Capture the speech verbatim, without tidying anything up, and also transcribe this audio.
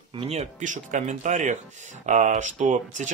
Мне пишут в комментариях, что сейчас